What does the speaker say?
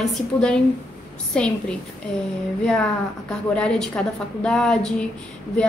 Se puderem sempre ver a carga horária de cada faculdade, ver.